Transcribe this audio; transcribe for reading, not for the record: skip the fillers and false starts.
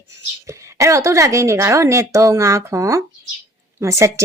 အဲ့တော့သုဒ္ဓကိန်းတွေကတော့2 3 5ခွန်